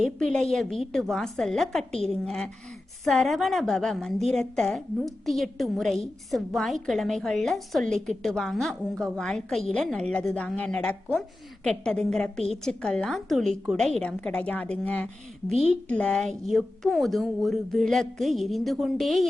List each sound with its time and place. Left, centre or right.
0.0 s a woman's voice: centre